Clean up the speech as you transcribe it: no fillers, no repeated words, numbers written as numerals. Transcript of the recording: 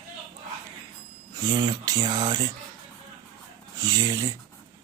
706 7.